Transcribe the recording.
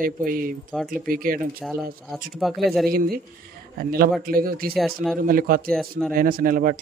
అయిపోయి తోటలు పీకేయడం చాలా ఆ చుట్టుపక్కలే జరిగింది. నిలబట్టలేదు, తీసేస్తున్నారు, మళ్ళీ కొత్త చేస్తున్నారు, అయినా సరే నిలబట్టలేదు.